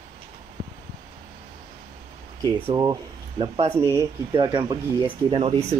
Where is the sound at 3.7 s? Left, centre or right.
Centre.